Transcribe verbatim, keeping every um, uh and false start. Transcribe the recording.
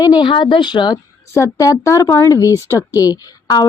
नेहा दशरथ सत्याहत्तर पॉईंट वीस टक्के.